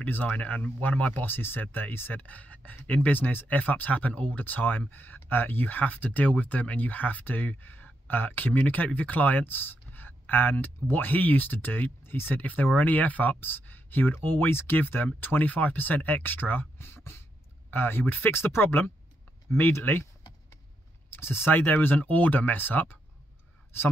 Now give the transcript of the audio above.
Designer, and one of my bosses said that, he said, in business, F-ups happen all the time. You have to deal with them and you have to communicate with your clients. And what he used to do, he said, if there were any F-ups, he would always give them 25% extra. He would fix the problem immediately. So say there was an order mess up.